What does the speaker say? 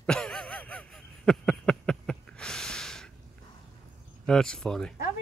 That's funny.